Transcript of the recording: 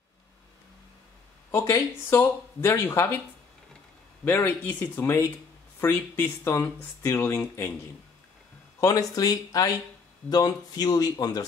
Okay, so there you have it. Very easy to make free piston Stirling engine. Honestly, I don't fully understand.